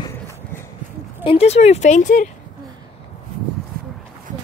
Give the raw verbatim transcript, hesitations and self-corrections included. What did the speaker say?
Isn't this where you fainted?